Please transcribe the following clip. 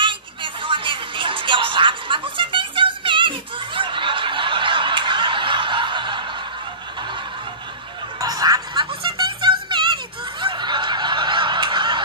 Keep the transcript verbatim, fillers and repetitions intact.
Ai, que pessoa decente que é o Chaves, mas você tem seus méritos, viu? Chaves, mas você tem seus méritos, viu?